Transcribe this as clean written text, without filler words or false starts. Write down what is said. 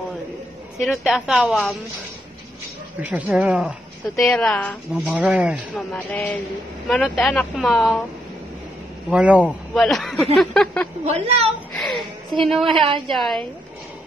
Sino ti asawam? Sotera. Sotera. Mamarel. Mamarel. Mano ti anak mo? Walo. Walo. Walo. Sino nga ajay?